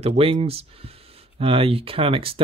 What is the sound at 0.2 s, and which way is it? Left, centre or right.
Speech, right.